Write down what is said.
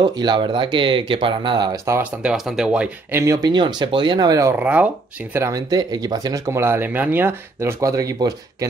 Y la verdad que para nada, está bastante, bastante guay. En mi opinión, se podían haber ahorrado, sinceramente, equipaciones como la de Alemania, de los cuatro equipos que